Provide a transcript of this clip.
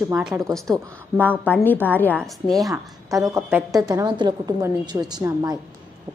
మాట్లాడుకొస్తూ, మా బన్నీ భార్య స్నేహ, తను ఒక పెద్ద ధనవంతుల కుటుంబం నుంచి వచ్చిన అమ్మాయి.